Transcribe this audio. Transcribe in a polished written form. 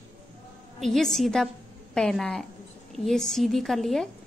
ये सीधा पहना है, ये सीधी कर लिए।